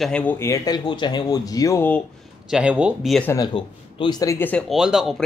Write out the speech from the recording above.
चाहे वो एयरटेल हो, चाहे वो जियो हो, चाहे वो BSNL हो। तो इस तरीके से ऑल the